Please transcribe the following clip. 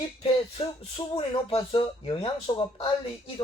잎의 수분이 높아서 영양소가 빨리 이동.